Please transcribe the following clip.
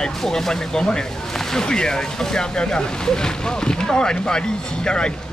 过个半无款的，足水的，后壁后壁壁，200来200，你钱大概。